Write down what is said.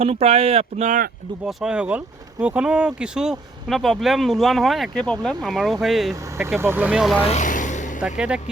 প্ৰায় আপোনাৰ 2 বছৰে হৈ গ'ল। মোৰখনো কিছু মানে প্ৰব্লেম নোলোৱা নহয়, একেই প্ৰব্লেম, আমাৰো সেই একে প্ৰব্লেমেই ওলায়। তাকে এতিয়া।